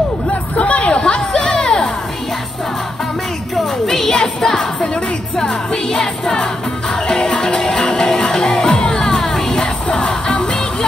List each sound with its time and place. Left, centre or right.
0.3 s hubbub: left
1.3 s a sound: centre
3.8 s music: centre